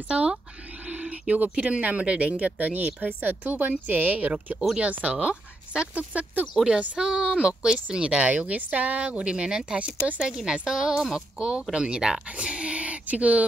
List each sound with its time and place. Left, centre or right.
0.1 s speech: right
0.8 s owl: right
1.6 s speech: right
5.3 s a sound: right
6.5 s a woman's voice: centre
7.0 s a woman's voice: centre
8.2 s speech: right
9.0 s speech: right
10.2 s a woman's voice: centre; by 13.5 s right